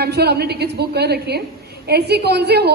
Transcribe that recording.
I am sure आपने tickets book कर रखी हैं। ऐसी कौन सी